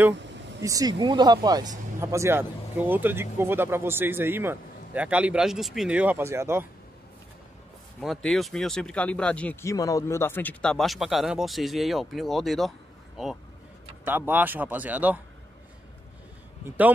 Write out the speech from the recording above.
E segundo, rapaziada, que outra dica que eu vou dar pra vocês aí, mano, é a calibragem dos pneus, rapaziada, ó. Manter os pneus sempre calibradinho aqui, mano, ó, o meu da frente aqui tá baixo pra caramba, ó, vocês veem aí, ó, o pneu, ó o dedo, ó. Ó, tá baixo, rapaziada, ó. Então,